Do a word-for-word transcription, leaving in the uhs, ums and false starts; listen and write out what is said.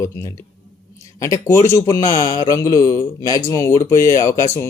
అవుతుందండి. అంటే కోడి చూపున్న రంగులు మ్యాక్సిమం ఓడిపోయే అవకాశం.